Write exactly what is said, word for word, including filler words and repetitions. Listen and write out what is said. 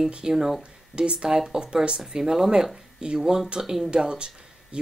You know, this type of person, female or male. You want to indulge.